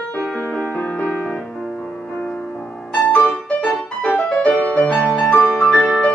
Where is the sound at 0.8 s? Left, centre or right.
Left.